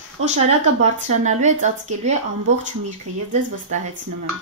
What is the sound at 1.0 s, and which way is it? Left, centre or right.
Speech, right.